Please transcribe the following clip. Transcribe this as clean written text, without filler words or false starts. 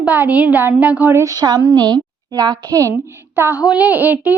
বাড়ির রান্নাঘরের সামনে রাখেন, তাহলে এটি।